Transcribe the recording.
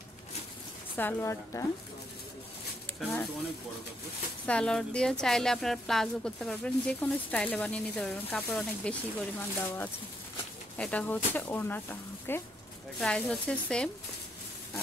সালোয়ারটা, সালোয়ার দিয়ে চাইলে আপনারা প্লাজো করতে পারবেন, যে কোনো স্টাইলে বানিয়ে নিতে পারবেন। কাপড় অনেক বেশি পরিমাণ দেওয়া আছে। এটা হচ্ছে ওড়নাটা। ওকে, প্রাইস হচ্ছে সেম।